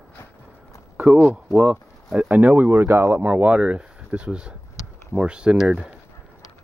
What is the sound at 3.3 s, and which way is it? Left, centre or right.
Speech, right.